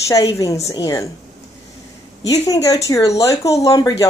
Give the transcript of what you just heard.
Shavings in. You can go to your local lumber yard.